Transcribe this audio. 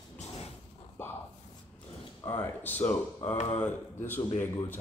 Alright, so this will be a good time.